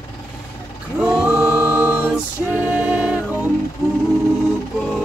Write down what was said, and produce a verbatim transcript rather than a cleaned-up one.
Cross re om pu.